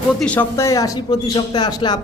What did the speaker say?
প্রতি সপ্তাহে আসি, প্রতি সপ্তাহে আসলে।